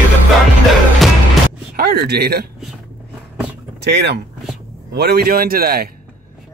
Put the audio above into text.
The thunder. Harder, Jada. Tatum, what are we doing today?